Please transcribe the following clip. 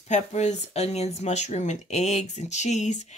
Peppers, onions, mushroom, and eggs and cheese.